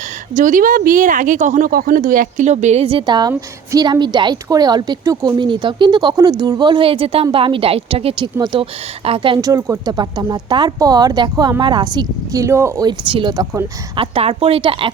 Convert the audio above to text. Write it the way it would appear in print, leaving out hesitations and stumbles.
যদি বা বিয়ের আগে কখনো কখনো 2-1 কিলো বেড়ে যেতাম, ফির আমি ডায়েট করে অল্প একটু কমিয়ে নিতাম, কিন্তু কখনো দুর্বল হয়ে যেতাম বা আমি ডায়েটটাকে ঠিকমতো কন্ট্রোল করতে পারতাম না। তারপর দেখো আমার 80 কিলো ওয়েট ছিল তখন, আর তারপর এটা।